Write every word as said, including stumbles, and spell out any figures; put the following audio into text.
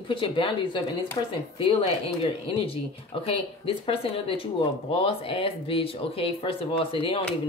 Put your boundaries up, and this person feel that in your energy, okay? This person know that you are a boss ass bitch, okay? First of all, so they don't even